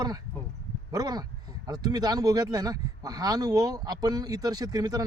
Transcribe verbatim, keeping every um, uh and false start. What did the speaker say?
ना? हो. बरोबर ना? आता तुम्ही तर अनुभव घेतलाय ना, मग हा अनुभव आपण इतर शेतकरी मित्रांना.